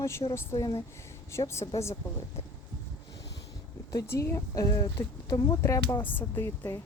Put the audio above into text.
Рослини, щоб себе запилити. Тому треба садити.